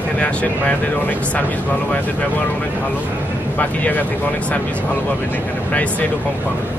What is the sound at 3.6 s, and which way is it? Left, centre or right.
Speech, left.